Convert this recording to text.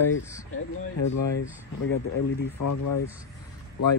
Headlights. We got the LED fog lights, light.